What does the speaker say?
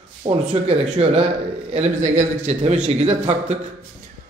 Onu sökerek şöyle elimizden geldikçe temiz şekilde taktık.